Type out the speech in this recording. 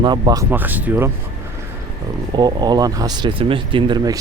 Bakmak istiyorum. O olan hasretimi dindirmek.